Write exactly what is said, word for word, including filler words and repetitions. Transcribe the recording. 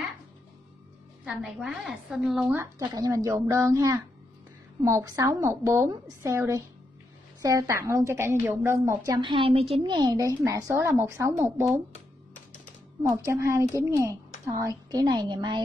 Tầm này quá là xinh luôn á, cho cả nhà mình dồn đơn ha. một sáu một bốn sale đi. Sale tặng luôn cho cả nhà dồn đơn một trăm hai mươi chín ngàn đi, mã số là một sáu một bốn. một trăm hai mươi chín ngàn. Thôi, cái này ngày mai.